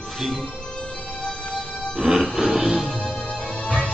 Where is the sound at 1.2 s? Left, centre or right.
Centre.